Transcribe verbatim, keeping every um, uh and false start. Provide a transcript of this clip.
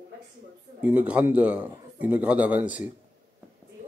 une grande, une grande avancée.